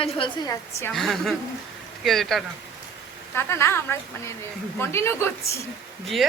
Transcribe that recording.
ঝলসে যাচ্ছি আমরা। ঠিক আছে, টাটা। টাটা না, আমরা মানে কন্টিনিউ করছি। গিয়ে।